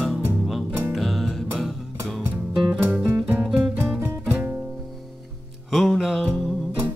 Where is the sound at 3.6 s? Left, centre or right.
Right.